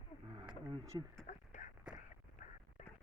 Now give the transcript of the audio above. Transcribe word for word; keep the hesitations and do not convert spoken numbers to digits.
Onun için.